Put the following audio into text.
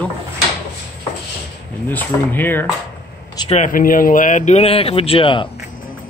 In this room here, strapping young lad doing a heck of a job.